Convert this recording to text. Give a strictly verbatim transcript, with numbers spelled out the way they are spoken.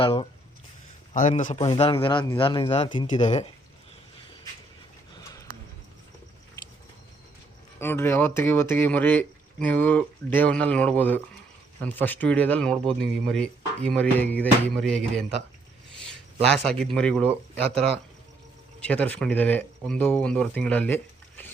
ಆದ್ದರಿಂದ ಸ್ವಲ್ಪ ನಿಧಾನ ನಿಧಾನ ನಿಧಾನ ನಿಧಾನ ತಿಂತಿದ್ದಾವೆ ನೋಡ್ರಿ. ಅವತ್ತಿಗೆ ಇವತ್ತಿಗೆ ಈ ಮರಿ ನೀವು ಡೇ ಒನ್ನಲ್ಲಿ ನೋಡ್ಬೋದು, ನನ್ನ ಫಸ್ಟ್ ವೀಡಿಯೋದಲ್ಲಿ ನೋಡ್ಬೋದು ನೀವು ಈ ಮರಿ ಈ ಮರಿ ಹೇಗಿದೆ, ಈ ಮರಿ ಹೇಗಿದೆ ಅಂತ. ಲಾಸ್ ಆಗಿದ್ದ ಮರಿಗಳು ಯಾವ ಥರ ಚೇತರಿಸ್ಕೊಂಡಿದ್ದಾವೆ ಒಂದು ಒಂದೂವರೆ ತಿಂಗಳಲ್ಲಿ.